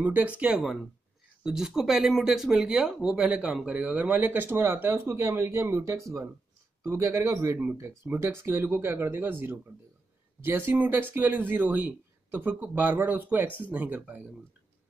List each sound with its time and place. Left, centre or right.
0.0 s a man's voice: right